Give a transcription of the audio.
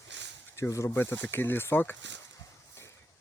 Хотів зробити такий лісок.